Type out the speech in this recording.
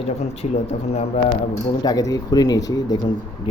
যখন ছিল তখন আমরা ববিনটা আগে থেকে খুলে নিয়েছি। দেখুন।